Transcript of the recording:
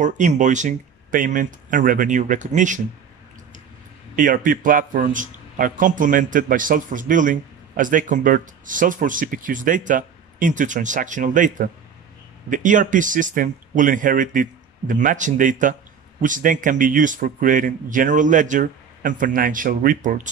For invoicing, payment, and revenue recognition. ERP platforms are complemented by Salesforce Billing as they convert Salesforce CPQ's data into transactional data. The ERP system will inherit the matching data, which then can be used for creating general ledger and financial reports.